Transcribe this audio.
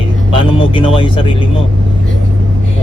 Paano mo ginawa yung sarili mo?